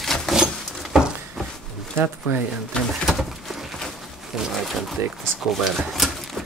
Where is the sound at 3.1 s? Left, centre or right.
Centre.